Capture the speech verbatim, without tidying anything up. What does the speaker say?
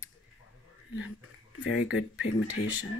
Very good pigmentation.